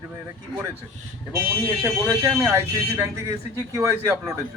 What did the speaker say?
এরা কি করেছে। এবং উনি এসে বলেছে আমি আইসিআইসি ব্যাংক থেকে এসেছি কেওয়াইসি আপলোডের জন্য।